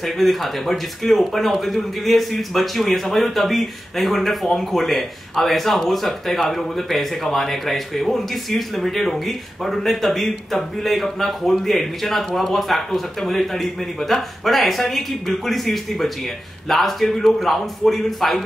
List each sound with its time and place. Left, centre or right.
0.0 s speech: centre